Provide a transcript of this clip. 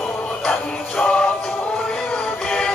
Tặng cho.